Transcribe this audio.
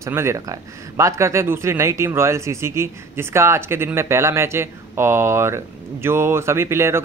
में दे रखा है। बात करते हैं दूसरी नई team royal CC की, जिसका आज के दिन में पहला मैच है और जो सभी प्लेयरों।